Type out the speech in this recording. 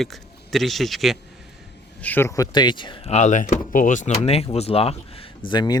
Трішечки шурхотить, але по основних вузлах заміна.